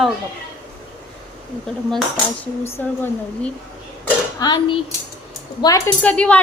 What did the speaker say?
इकडं मस्त अशी उसळ बनवली आणि वाटण कधी वाट.